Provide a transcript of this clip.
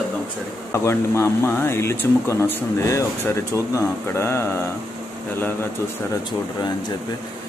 ఒకసారి అగోండి, మా అమ్మ ఇల్లు చిమ్ముకొని వస్తుంది. ఒకసారి చూద్దాం అక్కడ ఎలాగా చూస్తారా చూడరా అని చెప్పి.